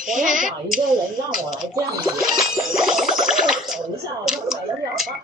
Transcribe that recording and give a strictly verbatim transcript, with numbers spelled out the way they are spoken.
我要找一个人让我来这样子，抖一下，我都没有。